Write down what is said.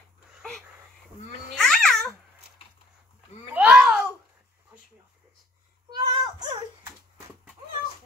Whoa! Push me off of this. Whoa! No.